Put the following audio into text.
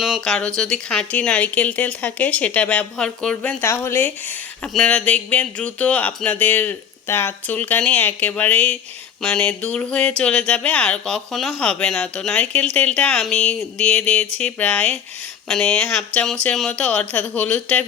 কারো যদি খাঁটি নারিকেল তেল থাকে সেটা ব্যবহার করবেন, তাহলে আপনারা দেখবেন দ্রুত আপনাদের দাঁত চুলকানি একেবারেই দূর হয়ে চলে যাবে, আর কখনো হবে না। তো নারকেল তেলটা আমি দিয়ে দিয়েছি প্রায় হাফ চামচের মতো, অর্থাৎ হলুদটা।